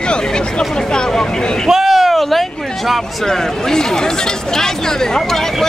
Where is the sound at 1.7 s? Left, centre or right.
Centre.